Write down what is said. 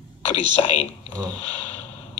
Resign. Oh.